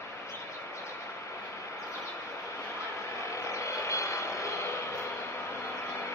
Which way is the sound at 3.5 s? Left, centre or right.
Left.